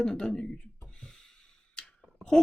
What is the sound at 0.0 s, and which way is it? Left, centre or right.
Speech, centre.